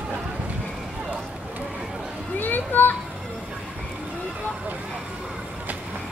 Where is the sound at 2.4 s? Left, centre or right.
Left.